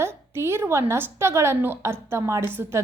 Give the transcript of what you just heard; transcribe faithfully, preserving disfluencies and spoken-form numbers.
ತೀವ್ರ ನಷ್ಟಗಳನ್ನು ಅರ್ಥ ಮಾಡಿಸುತ್ತದೆ.